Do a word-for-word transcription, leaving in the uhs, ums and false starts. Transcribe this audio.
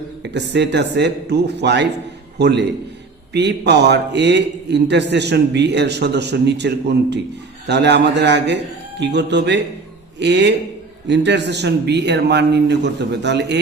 একটা সেট আছে two five হলে P power A intersection B এর সদস্য নিচের কোনটি? তাহলে আমাদের আগে কি করতে হবে? A intersection B এর মান নির্ণয় করতে হবে। তাহলে এ।